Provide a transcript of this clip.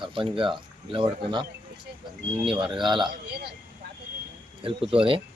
సర్పంచ్గా నిలబడుతున్నా అన్ని వర్గాల హెల్ప్తోనే.